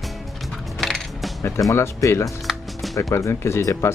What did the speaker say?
Metemos las pilas. Recuerden que si se pasa